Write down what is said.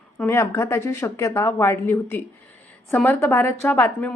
आणि अपघाताची शक्यता वाढली होती. समर्थ भारतच्या बातमी.